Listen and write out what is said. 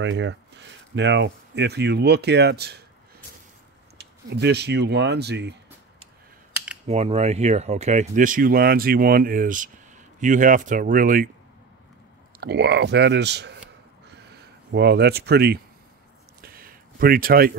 Right here. Now, if you look at this Ulanzi one right here, okay, this Ulanzi one is, you have to really, wow, that is, wow, that's pretty tight.